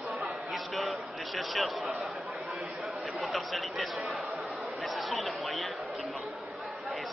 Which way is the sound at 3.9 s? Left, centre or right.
Centre.